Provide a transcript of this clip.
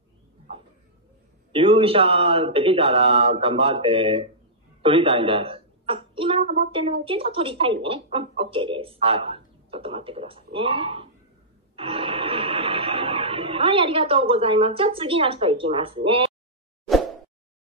勇者できたら頑張って取りたいです。あ、今は持ってないけど取りたいね。うん、OK です。はい。ちょっと待ってくださいね。はい、ありがとうございます。じゃあ次の人いきますね。